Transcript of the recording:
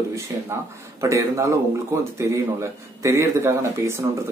ஒரு விஷயம் தான். பட் இருந்தாலும் உங்களுக்கும் இது தெரியணும்ல, தெரியறதுக்காக நான் பேசணுன்றது.